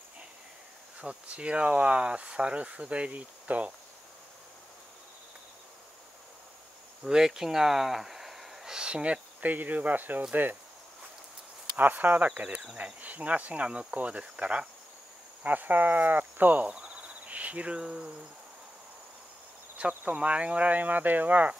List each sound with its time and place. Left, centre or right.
1.0 s speech: right
7.1 s speech: centre
8.7 s speech: right
11.7 s speech: right
12.3 s speech: right
15.4 s speech: right
16.6 s cricket: right
19.8 s speech: right